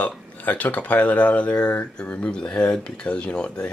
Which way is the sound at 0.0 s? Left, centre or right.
Left.